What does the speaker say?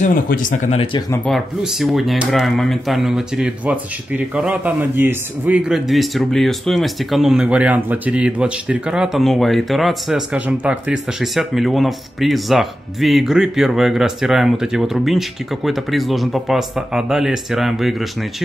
Вы находитесь на канале Технобар Плюс. Сегодня играем в моментальную лотерею 24 карата. Надеюсь выиграть 200 рублей ее стоимость. Экономный вариант лотереи 24 карата. Новая итерация, скажем так, 360 миллионов в призах. Две игры. Первая игра, стираем вот эти вот рубинчики. Какой-то приз должен попасться. А далее стираем выигрышные число.